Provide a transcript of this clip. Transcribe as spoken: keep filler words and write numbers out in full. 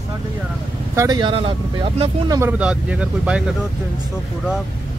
साढ़े ग्यारह। साढ़े ग्यारह लाख रुपए। अपना फ़ोन नंबर बता दीजिए अगर कोई बाय कर। तीन सौ पूरा।